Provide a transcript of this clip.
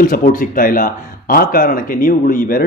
Support ಸಿಗ್ತಾ ಇಲ್ಲ. ಆ ಕಾರಣಕ್ಕೆ ನೀವುಗಳು ಇವೆರಡು.